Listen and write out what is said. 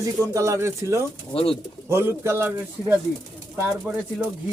কোন কালারের ছিল? হলুদ। হলুদ কালারের সিরাজি। তারপরে ছিল ঘি।